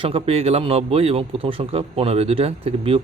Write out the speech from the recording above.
সংখ্যা পেয়ে গেলাম 90 এবং প্রথম সংখ্যা 15, দুইটা থেকে বিয়োগ।